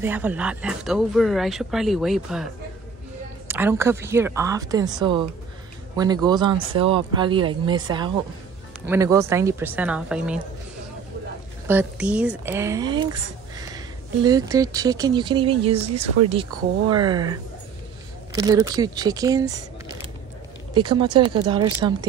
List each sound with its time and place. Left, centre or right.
0.0 s a woman's voice: centre
5.9 s a woman's voice: centre
11.6 s a woman's voice: centre
16.9 s a woman's voice: centre
20.7 s a woman's voice: centre